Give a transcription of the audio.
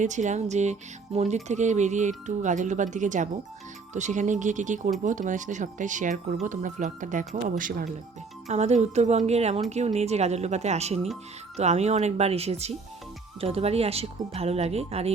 ভেবেছিলাম যে মন্দির থেকে বেরিয়ে একটু গাজলডোবার দিকে যাব, তো সেখানে গিয়ে কী কী করবো তোমাদের সাথে সবটাই শেয়ার করব। তোমরা ভ্লগটা দেখো, অবশ্যই ভালো লাগবে। আমাদের উত্তরবঙ্গের এমন কেউ নেই যে গাজলডোবাতে আসেনি, তো আমিও অনেকবার এসেছি। যতবারই আসি খুব ভালো লাগে। আর এই